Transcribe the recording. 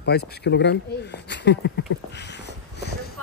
14 kg? Ei.